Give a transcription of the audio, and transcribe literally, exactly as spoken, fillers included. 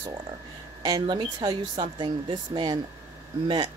Disorder. And let me tell you something, this man met